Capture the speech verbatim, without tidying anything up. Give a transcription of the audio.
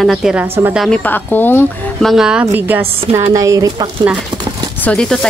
Natira. So madami pa akong mga bigas na nairipak na. So dito tayo.